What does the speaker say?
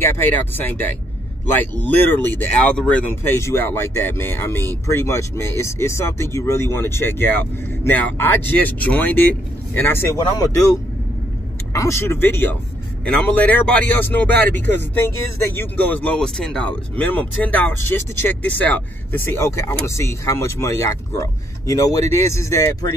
Got paid out the same day. Like literally the algorithm pays you out like that, man. I mean, pretty much, man, it's something you really want to check out. Now, I just joined it and I said, what I'm gonna do, I'm gonna shoot a video and I'm gonna let everybody else know about it, because the thing is that you can go as low as $10, minimum $10 just to check this out, to see, okay, I want to see how much money I can grow. You know what it is, is that pretty